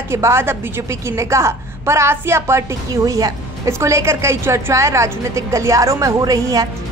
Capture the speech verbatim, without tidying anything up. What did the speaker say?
के बाद अब बीजेपी की निगाह परासिया पर टिकी हुई है। इसको लेकर कई चर्चाएं राजनीतिक गलियारों में हो रही हैं।